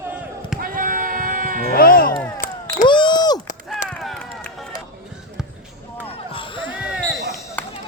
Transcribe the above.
오!